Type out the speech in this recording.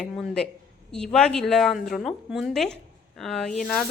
ಮುಂದೆ. ಇವಾಗಿಲ್ಲ ಅಂದ್ರೂ ಮುಂದೆ ಏನಾದರೂ.